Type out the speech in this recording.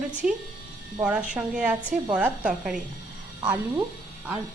করেছি। বড়ার সঙ্গে আছে বড়ার তরকারি, আলু আর।